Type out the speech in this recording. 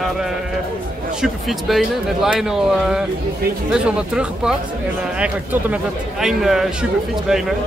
Super fietsbenen, met Lionel best wel wat teruggepakt. En eigenlijk tot en met het einde super fietsbenen.